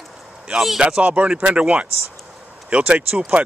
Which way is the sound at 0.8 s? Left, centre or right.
Centre.